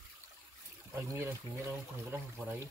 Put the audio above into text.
Ay, mira, si mira un cangrejo por ahí.